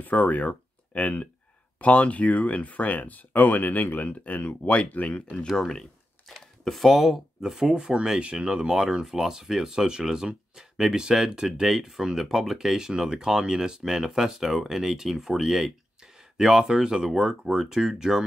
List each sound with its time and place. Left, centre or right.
0.0 s speech: left
5.6 s a sound: centre
6.6 s speech: centre
7.7 s speech: centre
11.4 s speech: centre